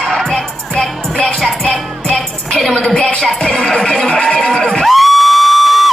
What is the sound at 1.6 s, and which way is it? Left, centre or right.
Music, left.